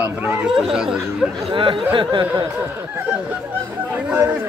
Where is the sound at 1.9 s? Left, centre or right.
Right.